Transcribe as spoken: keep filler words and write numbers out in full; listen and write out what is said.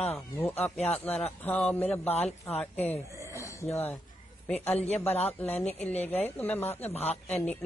भूखा प्यासा रखा और मेरे बाल काटे जो है। फिर अलिए बारात लेने के लिए गए तो मैं वहाँ से भाग के निकला।